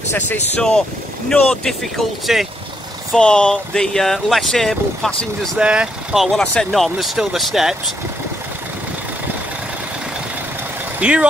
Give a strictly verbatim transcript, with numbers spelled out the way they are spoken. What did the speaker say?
Accesses, so no difficulty for the uh, less able passengers there. Oh, well, I said none, there's still the steps. You're